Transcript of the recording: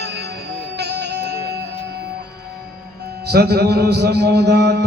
સદગુરુ સમોદાત.